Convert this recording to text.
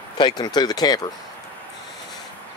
Take them through the camper.